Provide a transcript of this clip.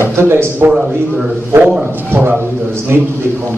Today's PORA leader, former PORA leaders need to become